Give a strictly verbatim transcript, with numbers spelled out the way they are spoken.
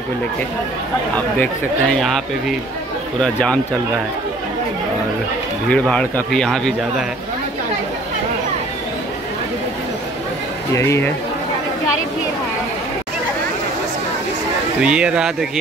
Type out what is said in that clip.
को लेके। आप देख सकते हैं यहाँ पे भी पूरा जाम चल रहा है और भीड़ भाड़ काफ़ी यहाँ भी ज़्यादा है। यही है। तो ये रहा देखिए।